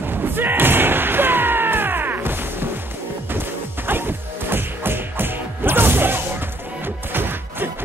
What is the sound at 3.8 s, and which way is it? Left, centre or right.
Music, right.